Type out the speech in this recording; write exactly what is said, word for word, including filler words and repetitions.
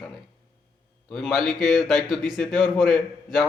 নেই। তো ওই মালিকের দায়িত্ব দিছে, দেওয়ার পরে যা।